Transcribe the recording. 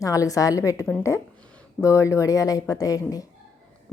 4 సార్లు పెట్టుకుంటే బోల్డ్ వడియాలు అయిపోతాయండి.